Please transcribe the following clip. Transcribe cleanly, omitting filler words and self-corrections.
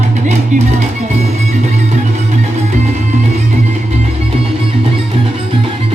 काटने की बात कर।